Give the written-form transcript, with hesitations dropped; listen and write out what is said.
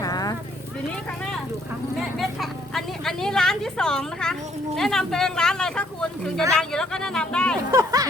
อยู่นี่ค่ะแม่อยู่ค่ะแม่ค่ะอันนี้ร้านที่สองนะคะ แนะนำตัวเองร้านอะไรคะคุณถึงจะดังอยู่แล้วก็แนะนำได้